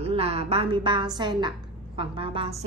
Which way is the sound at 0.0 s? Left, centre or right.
Centre.